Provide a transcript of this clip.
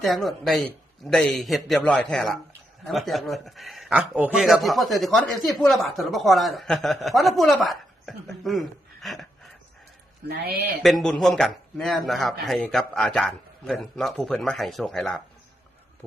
แตกเลย ได้เฮ็ดเรียบร้อยแท้ละ ให้มันแตกเลย อ่ะโอเคครับพ่อ พ่อเสือสิขอ FC ผู้ละบาทสำหรับบ่ขออะไรหรอกขอละผู้ละบาท ได้ เป็นบุญร่วมกัน แม่น นะครับ ให้กับอาจารย์เพิ่นเนาะผู้เพิ่นมาให้โชคให้ลาภ